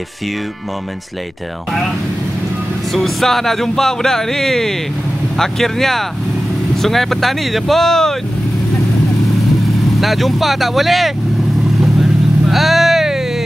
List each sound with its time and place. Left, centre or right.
2.9 s speech: centre
9.9 s speech: centre
11.8 s vehicle: centre